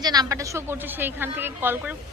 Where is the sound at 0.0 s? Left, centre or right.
Centre.